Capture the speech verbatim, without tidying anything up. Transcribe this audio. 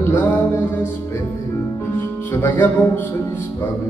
L'avait espéré, ce vagabond, ce disparu.